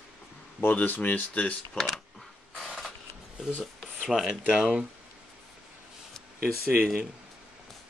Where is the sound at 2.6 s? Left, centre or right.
Centre.